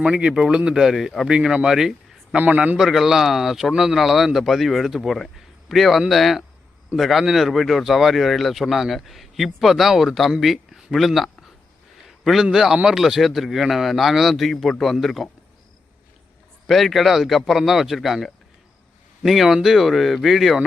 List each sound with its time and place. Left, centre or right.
0.0 s speech: centre
0.8 s speech: centre
1.3 s speech: centre
16.6 s speech: centre